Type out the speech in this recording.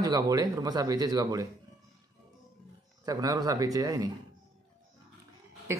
Juga boleh, rumus ABC juga boleh. Saya gunakan rumus ABC ya ini. X.